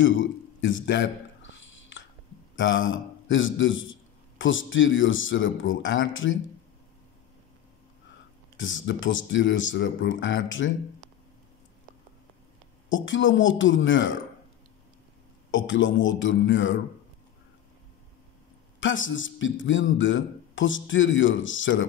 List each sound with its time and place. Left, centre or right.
0.0 s a man's voice: left
2.5 s a man's voice: left
8.5 s a man's voice: left
12.9 s a man's voice: left
15.5 s a man's voice: left
18.8 s a man's voice: left